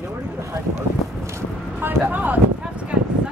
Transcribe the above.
You know where to go to Hyde Park? Hyde Park, you have to go to